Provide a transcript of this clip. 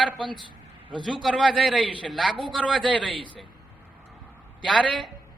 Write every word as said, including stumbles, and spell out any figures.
પંચ રજૂ કરવા જઈ રહી છે, લાગુ કરવા જઈ રહી છે, ત્યારે.